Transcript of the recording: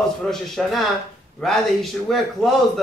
For Rosh Hashanah. Rather, he should wear clothes.